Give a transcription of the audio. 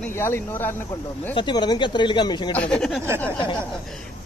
ഇയാൾ ഇന്നൊരാളിനെ കൊണ്ടുവന്ന്. സത്യം പറഞ്ഞാൽ നിങ്ങൾക്ക് എത്ര കമ്മീഷൻ കിട്ടുന്നത്?